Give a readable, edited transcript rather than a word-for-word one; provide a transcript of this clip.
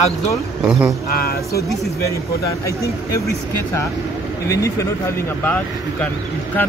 Axle. So this is very important. I think every skater, even if you're not having a bag, you can.